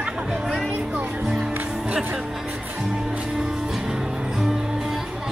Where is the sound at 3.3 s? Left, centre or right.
Centre.